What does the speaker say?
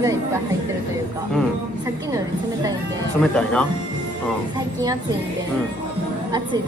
がいっぱい入ってるというか、さっきのより冷たいんで。冷たいな。最近暑いんで、暑い。